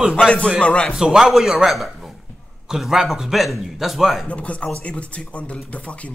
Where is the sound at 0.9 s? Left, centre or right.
Centre.